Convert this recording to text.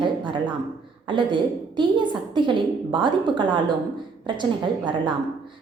வரலாம். அல்லது தீய சக்திகளின் பாதிப்புகளாலும் பிரச்சனைகள் வரலாம்.